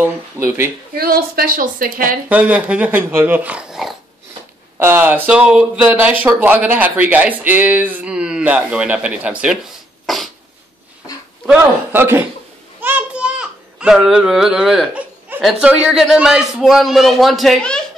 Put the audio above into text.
Loopy. You're a little special, sickhead. So the nice short vlog that I had for you guys is not going up anytime soon. Oh, okay. And so you're getting a nice one little one take.